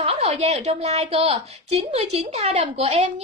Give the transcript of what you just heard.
Có thời gian ở trong live cơ. 99k đầm của em.